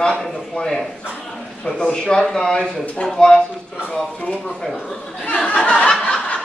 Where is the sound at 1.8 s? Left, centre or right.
Centre.